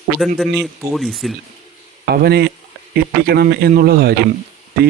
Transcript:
ഉടൻ തന്നെ പോലീസിൽ അവനെ എത്തിക്കണം എന്നുള്ള കാര്യം.